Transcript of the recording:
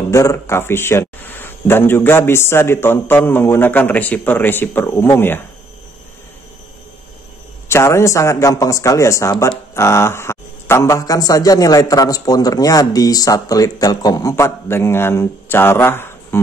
Decoder Kvision. Dan juga bisa ditonton menggunakan receiver-receiver umum ya. Caranya sangat gampang sekali ya sahabat. Tambahkan saja nilai transpondernya di satelit Telkom 4 dengan cara